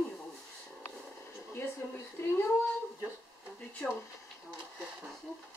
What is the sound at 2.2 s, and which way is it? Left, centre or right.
Speech, left.